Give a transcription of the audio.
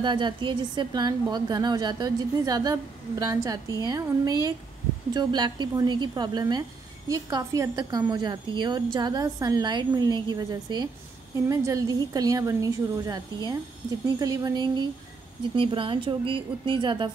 आ जाती है, जिससे प्लांट बहुत घना हो जाता है। और जितनी ज़्यादा ब्रांच आती हैं उनमें ये जो ब्लैक टिप होने की प्रॉब्लम है ये काफ़ी हद तक कम हो जाती है। और ज़्यादा सनलाइट मिलने की वजह से इनमें जल्दी ही कलियां बननी शुरू हो जाती हैं। जितनी कली बनेंगी, जितनी ब्रांच होगी, उतनी ज़्यादा।